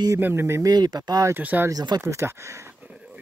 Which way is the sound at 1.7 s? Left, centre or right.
Right.